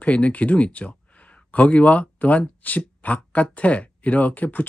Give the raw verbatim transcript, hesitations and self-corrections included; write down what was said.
있는 기둥 있죠. 거기와 또한 집 바깥에 이렇게 붙여.